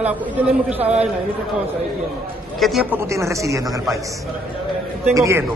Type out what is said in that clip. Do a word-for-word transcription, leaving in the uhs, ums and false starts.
Y tiene muchas vainas, muchas cosas ahí tiene. ¿Qué tiempo tú tienes residiendo en el país? Tengo Viviendo.